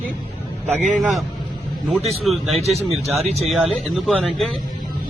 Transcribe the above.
తగిన నోటీసులు దయచేసి మీరు జారీ చేయాలి. ఎందుకు అనంటే